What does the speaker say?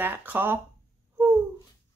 That call. Whoo.